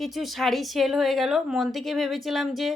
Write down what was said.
কিছু শাড়ি সেল হয়ে গেল। মন থেকে ভেবেছিলাম যে।